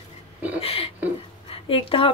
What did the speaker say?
एक तो।